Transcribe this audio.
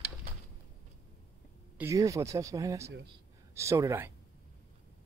Did you hear footsteps behind us? Yes. So did I.